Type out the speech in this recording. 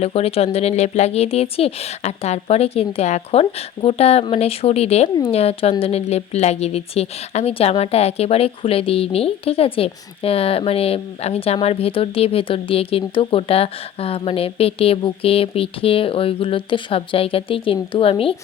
করে চন্দনের লেপ লাগিয়ে দিয়েছি। আর তারপরে কিন্তু এখন গোটা মানে শরীরে চন্দনের লেপ লাগিয়ে দিচ্ছি। আমি জামাটা একেবারে খুলে দিইনি, ঠিক আছে? মানে আমি জামার ভেতর দিয়ে কিন্তু গোটা মানে পেটে, বুকে, পিঠে ওইগুলোতে সব জায়গাতেই কিন্তু আমি।